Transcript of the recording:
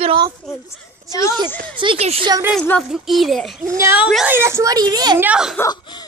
It off him so he can shove it in his mouth and eat it. No. Really? That's what he did. No.